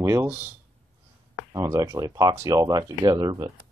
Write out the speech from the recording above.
Wheels. That one's actually epoxy all back together, but